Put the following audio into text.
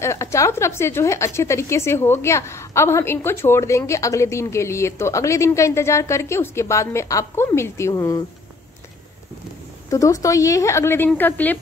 चारों तरफ से जो है अच्छे तरीके से हो गया। अब हम इनको छोड़ देंगे अगले दिन के लिए। तो अगले दिन का इंतजार करके उसके बाद मैं आपको मिलती हूँ। तो दोस्तों ये है अगले दिन का क्लिप।